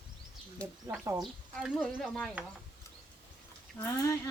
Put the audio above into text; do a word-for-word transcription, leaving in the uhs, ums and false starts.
เก็บรอบสอง เอามือเอามาอีกเหรอ อ้าย